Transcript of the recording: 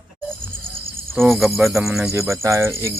તો ગબ્બર તમને જે બતાવ્યો એ.